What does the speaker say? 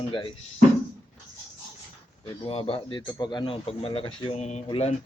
Guys. Eh, bumabaha dito pag ano, pag malakas yung ulan.